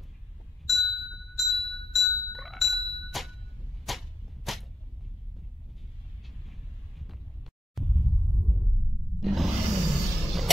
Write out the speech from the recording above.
(no speech)